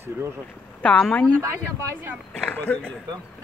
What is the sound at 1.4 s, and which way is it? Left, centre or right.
Speech, right.